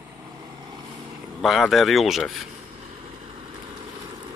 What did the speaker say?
Bader József.